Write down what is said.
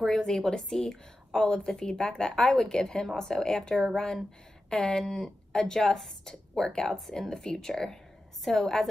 Corey was able to see all of the feedback that I would give him also after a run and adjust workouts in the future. So as